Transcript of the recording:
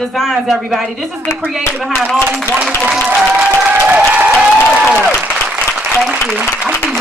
Designs, everybody. This is the creator behind all these wonderful pieces. Thank you. I see you.